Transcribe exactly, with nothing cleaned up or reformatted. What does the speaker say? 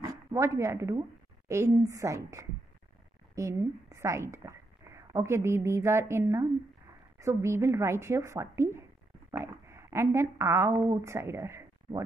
What we have to do? Inside, insider. Okay, the, these are in, so we will write here forty-five, and then outsider. What